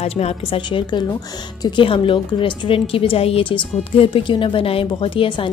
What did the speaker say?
आज मैं आपके साथ शेयर कर लूँ, क्योंकि हम लोग रेस्टोरेंट की बजाय ये चीज़ खुद घर पे क्यों ना बनाएं। बहुत ही आसानी।